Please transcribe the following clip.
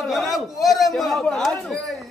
Agora, mano.